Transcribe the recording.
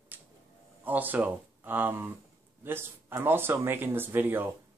Also, I'm also making this video.